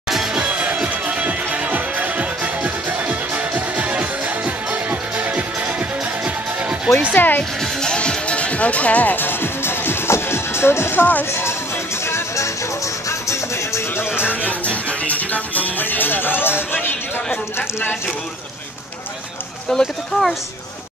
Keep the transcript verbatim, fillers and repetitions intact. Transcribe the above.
What do you say? Okay. Let's go look at the cars. Go look at the cars.